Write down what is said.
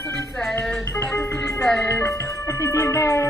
Du dich selbst? Rettest du dich selbst? Rette die Welt.